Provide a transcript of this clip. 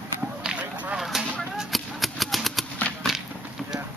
Right in front of us. Yeah.